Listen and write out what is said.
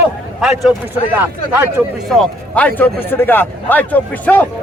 আয় 2400 টাকা, আয় 2400, আয় 2400 টাকা, আয় 2400।